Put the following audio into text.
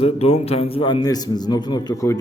Doğum tarihinizi ve anne isminizi nokta nokta koyduğunuz.